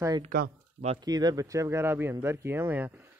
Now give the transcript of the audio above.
Side का। बाकी इधर बच्चे वगैरह अभी अंदर किए हुए हैं।